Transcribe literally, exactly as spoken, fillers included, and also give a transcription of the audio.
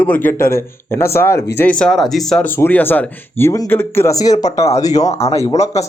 நிருபர் கேட்டார், என்ன sir Vijay sir, Ajith sir, Suriya sir இவங்களுக்கு ரசிகர் பட்டாளம் அதிகம், ஆனால் இவ்வளோ கஷ்டம்.